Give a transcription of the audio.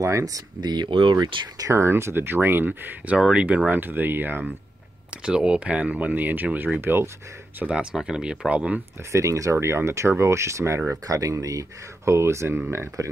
Lines. The oil return, so the drain, has already been run to the oil pan when the engine was rebuilt, so that's not going to be a problem. The fitting is already on the turbo. It's just a matter of cutting the hose and putting